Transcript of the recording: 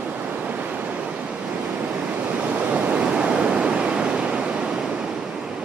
(no speech)